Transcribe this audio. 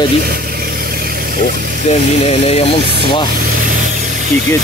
هادي وخدام لينا هنايا من الصباح. كيقاد.